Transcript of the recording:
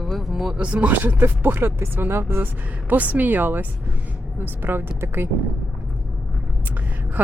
Ви зможете впоратись. Вона посміялась. Насправді такий.